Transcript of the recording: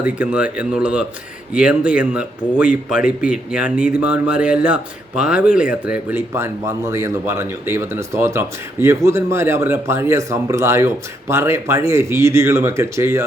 ആരാധിക്കുന്നത് എന്നുള്ളത് എന്ത് എന്ന് പോയി പഠിപ്പീൻ. ഞാൻ നീതിമാന്മാരെയല്ല പാപികളെ അത്രേ വിളിപ്പാൻ വന്നത് എന്ന് പറഞ്ഞു. ദൈവത്തിന് സ്തോത്രം. യഹൂദന്മാർ അവരുടെ പഴയ സമ്പ്രദായവും പഴയ രീതികളുമൊക്കെ.